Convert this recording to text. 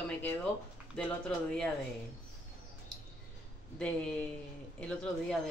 Me quedó del otro día el otro día.